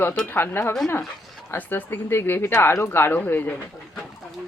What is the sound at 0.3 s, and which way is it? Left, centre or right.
Speech, left.